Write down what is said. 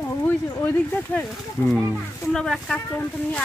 ওই দিক দিয়ে হয়ে গেছে। তোমরা আবার এক কাজ করুন নিয়ে।